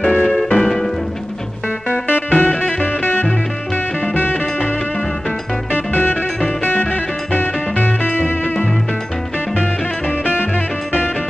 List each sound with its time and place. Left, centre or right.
0.3 s music: centre
1.9 s music: left
5.7 s music: left